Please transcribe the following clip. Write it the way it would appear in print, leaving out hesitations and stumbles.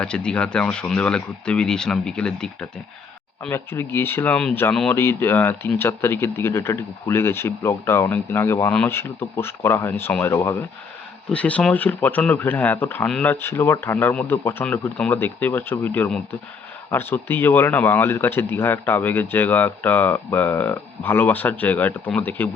আছে দীঘাতে আমরা সন্ধ্যেবেলায় ঘুরতে বেরিয়েছিলাম বিকেলের দিকটাতে। আমি অ্যাকচুয়ালি গিয়েছিলাম জানুয়ারির 3-4 তারিখের দিকে, ডেটটা ঠিক ভুলে গেছি। ব্লগটা অনেক দিন আগে বানানো ছিল, তো পোস্ট করা হয়নি সময়ের অভাবে। তো সে সময় ছিল প্রচণ্ড ভিড়। হ্যাঁ, এত ঠান্ডা ছিল বা ঠান্ডার মধ্যে প্রচণ্ড ভিড়, তোমরা দেখতেই পাচ্ছ ভিডিওর মধ্যে। আর সত্যিই যে বলে না, বাঙালির কাছে দীঘা একটা আবেগের জায়গা, একটা ভালোবাসার জায়গা, এটা তোমরা দেখেই।